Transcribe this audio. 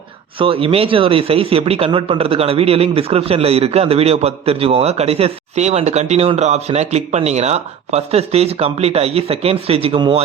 So இமேஜோடைய size எப்படி convert பண்ணுறதுக்கான video link டிஸ்கிரிப்ஷனில் இருக்குது. அந்த வீடியோ பார்த்து தெரிஞ்சுக்கோங்க. கடைசியாக சேவ் அண்ட் கண்டினியூன்ற ஆப்ஷனை கிளிக் பண்ணீங்கன்னா first stage complete ஆகி செகண்ட் ஸ்டேஜுக்கு மூவ்.